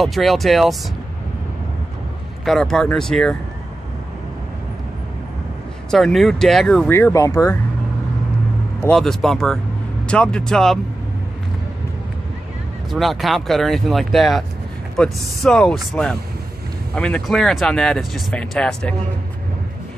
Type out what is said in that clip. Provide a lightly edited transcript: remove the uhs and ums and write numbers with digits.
Trail Tails. Got our partners here. It's our new Dagger rear bumper. I love this bumper. Tub to tub. Because we're not comp cut or anything like that, but so slim. I mean, the clearance on that is just fantastic.